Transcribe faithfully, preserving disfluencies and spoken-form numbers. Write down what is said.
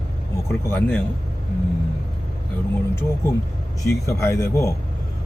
어, 그럴 것 같네요. 음, 이런 거는 조금 주의 깊게 봐야 되고.